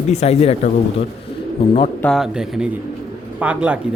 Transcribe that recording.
Heavy সাইজের একটা কবুতর এবং নটটা দেখেন, এই যে পাগলা কি।